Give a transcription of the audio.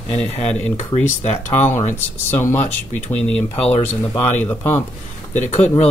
and it had increased that tolerance so much between the impellers and the body of the pump that it couldn't really